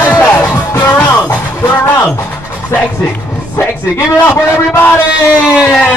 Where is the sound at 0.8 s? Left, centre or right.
Left.